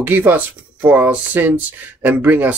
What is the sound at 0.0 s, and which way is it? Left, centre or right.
Speech, right.